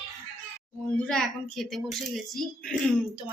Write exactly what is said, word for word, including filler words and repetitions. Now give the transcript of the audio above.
বন্ধুরা, এখন খেতে বসে গেছি। তোমার।